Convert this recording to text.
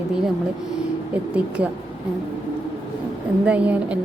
രീതിയിൽ നമ്മൾ എത്തിക്കുക. എന്തായാലും.